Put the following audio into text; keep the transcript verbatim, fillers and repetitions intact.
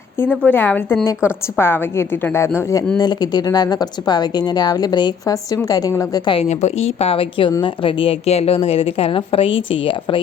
ഇന്നിപ്പോൾ രാവിലെ തന്നെ കുറച്ച് പാവയ്ക്ക കിട്ടിയിട്ടുണ്ടായിരുന്നു. ഇന്നലെ കിട്ടിയിട്ടുണ്ടായിരുന്ന കുറച്ച് പാവയ്ക്ക ഞാൻ രാവിലെ ബ്രേക്ക്ഫാസ്റ്റും കാര്യങ്ങളൊക്കെ കഴിഞ്ഞപ്പോൾ ഈ പാവയ്ക്ക ഒന്ന് റെഡിയാക്കിയാലോ എന്ന് കരുതി. കാരണം ഫ്രൈ ചെയ്യുക, ഫ്രൈ.